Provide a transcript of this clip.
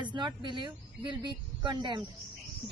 Does not believe will be condemned.